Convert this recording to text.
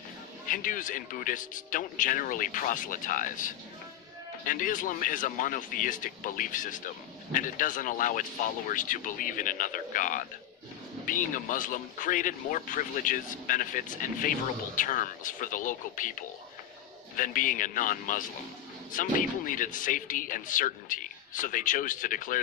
Hindus and Buddhists don't generally proselytize. And Islam is a monotheistic belief system, and it doesn't allow its followers to believe in another god. Being a Muslim created more privileges, benefits, and favorable terms for the local people than being a non-Muslim. Some people needed safety and certainty, so they chose to declare